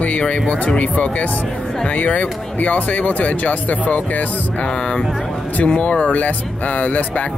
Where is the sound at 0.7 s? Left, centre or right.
Left.